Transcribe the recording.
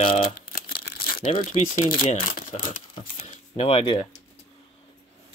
Never to be seen again. So, no idea.